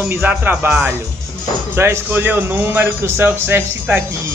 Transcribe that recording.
Economizar trabalho. Só escolher o número que o self-service tá aqui.